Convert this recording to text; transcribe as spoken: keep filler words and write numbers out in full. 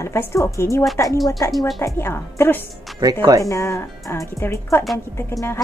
Lepas tu, okey, ni watak ni, watak ni, watak ni, ah, terus kita Record. Kena uh, kita record dan kita kena.